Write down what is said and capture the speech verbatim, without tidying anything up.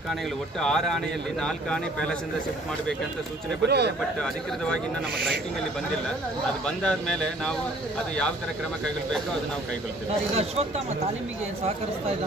ಆನೆಗಳು ಒಟ್ಟು ಆರು ಆನೆಯಲ್ಲಿ ನಾಲ್ಕು ಆನೆ ಪ್ಯಾಲೇಸಿಂದ ಶಿಫ್ಟ್ ಮಾಡಬೇಕಂತ ಸೂಚನೆ ಬಂದಿದೆ. ಬಟ್ ಅಧಿಕೃತವಾಗಿ ಇನ್ನೂ ನಮಗೆ ರೈಟಿಂಗಲ್ಲಿ ಬಂದಿಲ್ಲ. ಅದು ಬಂದಾದ ಮೇಲೆ ನಾವು ಅದು ಯಾವ ಥರ ಕ್ರಮ ಕೈಗೊಳ್ಳಬೇಕು ಅದು ನಾವು ಕೈಗೊಳ್ತೀವಿ. ಈಗ ಅಶ್ವತ್ಥಾಮ ತಾಲೀಮಿಗೆ ಸಹಕರಿಸ್ತಾ ಇದ್ದಾನೆ.